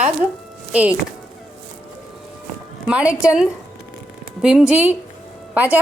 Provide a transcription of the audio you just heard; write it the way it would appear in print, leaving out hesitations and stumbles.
ભાગ 1. માણેકચંદ ભીમજી પાંચા.